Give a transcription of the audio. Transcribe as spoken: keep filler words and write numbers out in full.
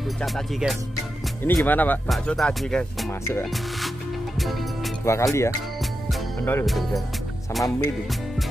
Pucak taji guys. Ini gimana, Pak? Bakso taji guys. Masuk ya. Dua kali ya. Pentol gede-gede. Sama mie itu.